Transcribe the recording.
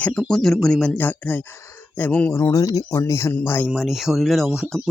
এত প্রচুর পরিমাণ যাত্রায় এবং রোডের যে কন্ডিশন ভাই, মানে শরীরের অবস্থা।